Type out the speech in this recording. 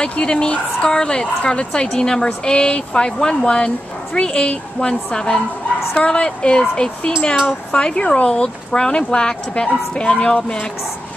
Like you to meet Scarlett. Scarlett's ID number is A5113817. Scarlett is a female 5-year-old brown and black Tibetan Spaniel mix.